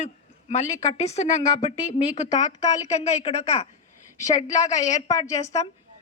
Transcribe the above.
మళ్ళీ కట్టిస్తున్నాం కాబట్టి మీకు తాత్కాలికంగా ఇక్కడ ఒక షెడ్ లాగా ఏర్పాటు చేస్తాం.